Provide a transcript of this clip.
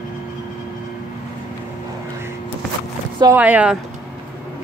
So I